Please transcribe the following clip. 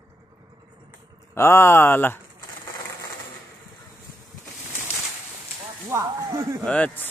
Alah. Wah.